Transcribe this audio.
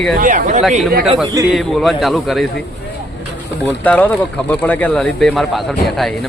કેટલા કિલોમીટર પછી બોલવાનું ચાલુ કરે છે, તો બોલતા રહો તો કોઈ ખબર પડે કે લલિતભાઈ મારા પાછળ બેઠા છે. એને.